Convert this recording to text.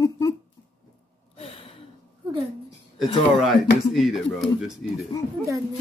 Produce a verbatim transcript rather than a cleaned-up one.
Who done this? It's all right. Just eat it, bro. Just eat it. Who done this?